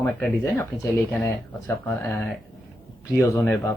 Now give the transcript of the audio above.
একটা ডিজাইন। আপনি চাইলে এখানে হচ্ছে আপনার প্রিয়জনের বা